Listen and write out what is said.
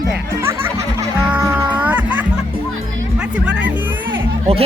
แท้ มันสิบ่ได้ที่ โอเค